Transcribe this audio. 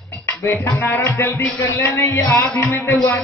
बेटा नारद जल्दी कर ले, नहीं ये आधी में तो।